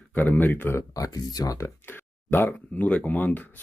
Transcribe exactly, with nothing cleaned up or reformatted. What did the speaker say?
care merită achiziționate. Dar nu recomand.